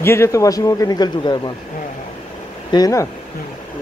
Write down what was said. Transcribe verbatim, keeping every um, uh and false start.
ये जैसे वॉशिंग होके निकल चुका है माल, ये है ना।